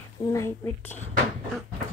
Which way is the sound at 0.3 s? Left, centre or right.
Centre.